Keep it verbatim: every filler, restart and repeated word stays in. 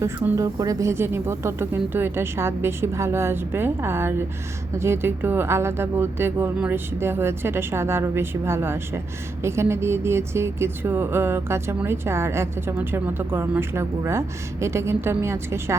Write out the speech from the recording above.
সুন্দর করে ভেজে নিব তত কিন্তু এটা স্বাদ বেশি ভালো আসবে। আর যেহেতু একটু আলাদা বলতে গোলমরিচ দেওয়া হয়েছে, এটা স্বাদ আরও বেশি ভালো আসে। এখানে দিয়ে দিয়েছি কিছু কাঁচামরিচ আর এক চা চামচের মতো গরম মশলা গুঁড়া। এটা কিন্তু আমি আজকে।